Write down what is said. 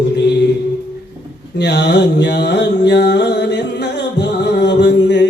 ഞാൻ ഞാൻ ഞാൻ എന്ന ഭാവങ്ങൾ.